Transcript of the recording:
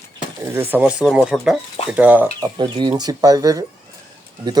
এই যে সাবমার্সিবল মোটরটা, এটা আপনার 2 ইঞ্চি পাইপের ভিতর।